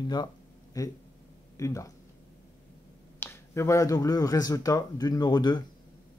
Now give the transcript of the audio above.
Une là et une là. Et voilà donc le résultat du numéro 2.